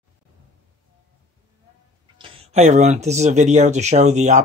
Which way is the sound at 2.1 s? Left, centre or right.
Right.